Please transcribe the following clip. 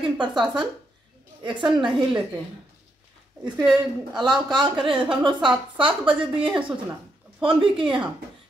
लेकिन प्रशासन एक्शन नहीं लेते हैं। इसके अलावा क्या करें, हम लोग 7 बजे दिए हैं सूचना, फ़ोन भी किए हम।